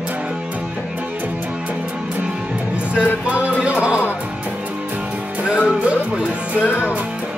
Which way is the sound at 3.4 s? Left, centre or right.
Right.